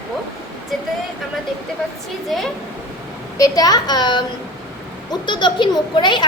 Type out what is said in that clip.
যেতে আমরা দেখতে পাচ্ছি যে এটা উত্তর দক্ষিণ মুখ করেই।